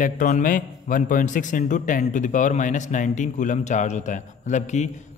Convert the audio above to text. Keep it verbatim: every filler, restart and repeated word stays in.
Electron में one point six into ten to the power minus nineteen coulomb charge होता है, मतलब कि।